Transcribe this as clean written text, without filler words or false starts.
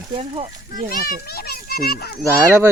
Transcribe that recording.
हो. जायला पाहिजे.